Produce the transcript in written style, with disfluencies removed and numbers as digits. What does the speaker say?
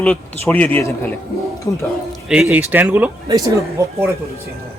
সরিয়ে দিয়েছেন খালি। কোনটা? এই স্ট্যান্ডগুলো? না, সেগুলো পরে করেছি, হ্যাঁ।